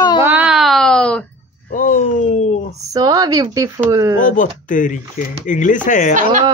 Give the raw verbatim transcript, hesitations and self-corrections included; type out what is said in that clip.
Wow. O so beautiful. ओ बत्तेरी के English है यार।